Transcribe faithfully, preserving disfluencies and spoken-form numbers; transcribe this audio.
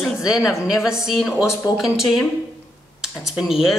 Since then, I've never seen or spoken to him. It's been years.